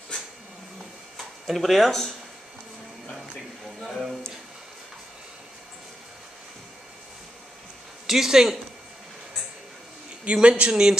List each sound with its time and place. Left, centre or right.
1.1 s a sound: centre
1.9 s speech: centre
3.8 s speech: centre
8.1 s speech: centre
10.2 s speech: right
10.7 s speech: centre